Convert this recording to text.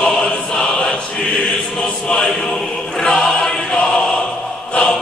За отчизну свою пройдет.